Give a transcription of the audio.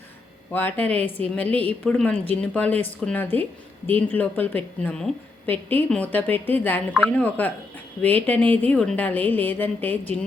Water వేసి మళ్ళీ ఇప్పుడు మనం జున్ను పాలు వేసుకున్నది దీంట్లో లోపల పెట్టినాము. పెట్టి మూత పెట్టి దానిపైన ఒక వెయిట్ అనేది ఉండాలి, లేదంటే.